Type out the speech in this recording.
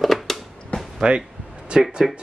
Baik. Cek cek.